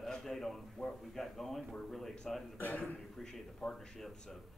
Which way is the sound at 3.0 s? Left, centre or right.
Centre.